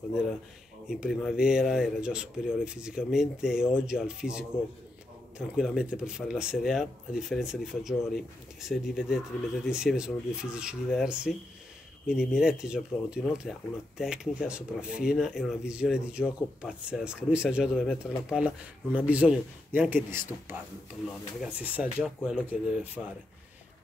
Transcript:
Quando era in primavera era già superiore fisicamente e oggi ha il fisico tranquillamente per fare la Serie A, a differenza di Fagioli, che se li vedete, li mettete insieme, sono due fisici diversi. Quindi Miretti è già pronto, inoltre ha una tecnica sopraffina e una visione di gioco pazzesca. Lui sa già dove mettere la palla, non ha bisogno neanche di stoppare il pallone, ragazzi, sa già quello che deve fare.